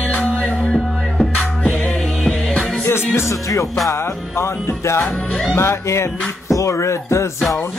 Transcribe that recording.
It's Mr. 305 on the dot, Miami, Florida zone.